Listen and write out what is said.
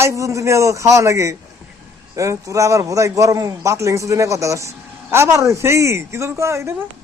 পর্যন্ত নিয়ে খাওয়া নাকি? তোরা আবার বোধহয় গরম বাত লেগেছে দিনে কথা কস। আবার সেই কি যেন কয় এটা না?